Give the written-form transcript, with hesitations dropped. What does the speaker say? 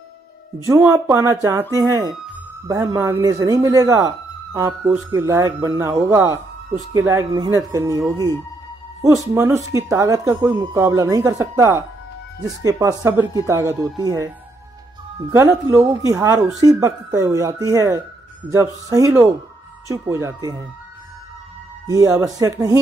जो आप पाना चाहते हैं वह मांगने से नहीं मिलेगा, आपको उसके लायक बनना होगा, उसके लायक मेहनत करनी होगी। उस मनुष्य की ताकत का कोई मुकाबला नहीं कर सकता जिसके पास सब्र की ताकत होती है। गलत लोगों की हार उसी वक्त तय हो जाती है जब सही लोग चुप हो जाते हैं। ये आवश्यक नहीं।